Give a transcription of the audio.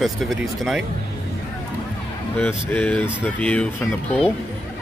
Festivities tonight. This is the view from the pool.